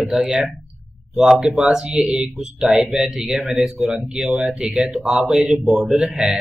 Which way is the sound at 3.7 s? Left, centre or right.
Right.